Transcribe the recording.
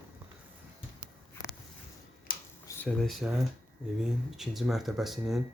Hissədə isə evin ikinci mərtəbəsinin.